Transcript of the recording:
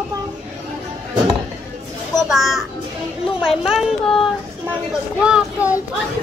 Boba. Numai mango, mango cu apă.